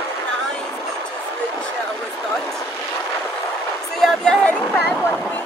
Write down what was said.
Nice beaches, which was not. So yeah, we are heading back on the way.